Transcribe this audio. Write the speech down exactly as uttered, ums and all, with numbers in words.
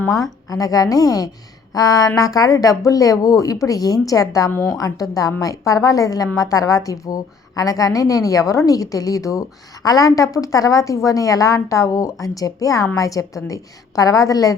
అనగానే, నా కాడ డబ్బులు లేవు, ఇప్పుడు ఏం చేద్దాము అంటుంది ఆ అమ్మాయి. పర్వాలేదులేమ్మా తర్వాత ఇవ్వు అనగానే, నేను ఎవరో నీకు తెలీదు, అలాంటప్పుడు తర్వాత ఇవ్వని ఎలా అంటావు అని చెప్పి ఆ అమ్మాయి చెప్తుంది. పర్వాలేదు.